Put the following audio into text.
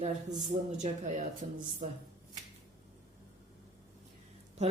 Hızlanacak hayatınızda.